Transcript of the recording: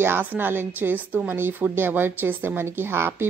ఈ ఆసనాలను చేస్తూ మన ఈ ఫుడ్ని అవాయిడ్ చేస్తే మనకి హ్యాపీ.